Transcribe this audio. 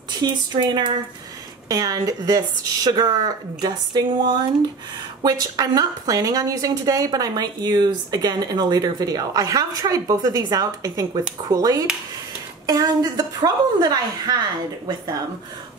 Tea strainer and this sugar dusting wand, which I'm not planning on using today, but I might use again in a later video. I have tried both of these out, I think, with Kool-Aid, and the problem that I had with them